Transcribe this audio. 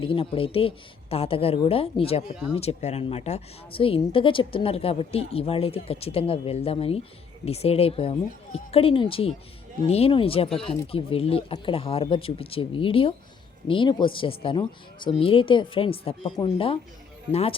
అడిగినప్పుడైతే తాతగారు కూడా నిజాంపట్నమే చెప్పారనమాట. సో ఇంతగా చెప్తున్నారు కాబట్టి ఇవాళైతే ఖచ్చితంగా వెళ్దామని డిసైడ్ అయిపోయాము. ఇక్కడి నుంచి నేను నిజాంపట్నంకి వెళ్ళి అక్కడ హార్బర్ చూపించే వీడియో నేను పోస్ట్ చేస్తాను. సో మీరైతే ఫ్రెండ్స్ తప్పకుండా నా